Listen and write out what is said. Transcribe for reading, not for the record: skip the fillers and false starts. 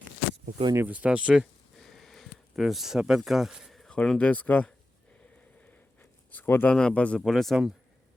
Spokojnie wystarczy. To jest saperka holenderska. Składana, bardzo polecam.